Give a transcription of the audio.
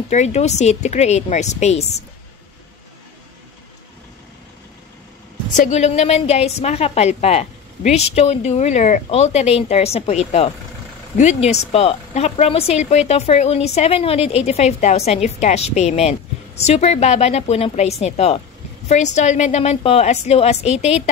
Third row seat to create more space. Sa gulong naman guys, makakapal pa. Bridgestone Dueler all-terrain tires na po ito. Good news po, naka-promo sale po ito for only 785,000 if cash payment. Super baba na po ng price nito. For installment naman po, as low as 88,000.